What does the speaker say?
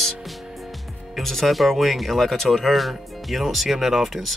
It was a Type R wing, and like I told her, you don't see them that often.